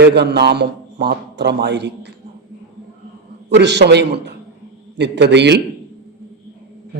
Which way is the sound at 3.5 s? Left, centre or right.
Right.